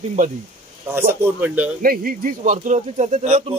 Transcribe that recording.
पाठिंबा देईल. असं कोण म्हणलं? नाही, ही जी वर्तुळातली चर्चा त्याच्यावर.